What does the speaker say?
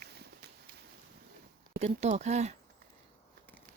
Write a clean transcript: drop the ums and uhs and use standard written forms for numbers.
กันต่อค่ะ